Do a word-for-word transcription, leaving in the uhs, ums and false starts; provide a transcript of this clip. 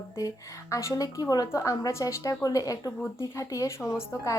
মধ্যে। আসলে কি বলতো, আমরা চেষ্টা করলে একটু বুদ্ধি খাটিয়ে সমস্ত কাজ।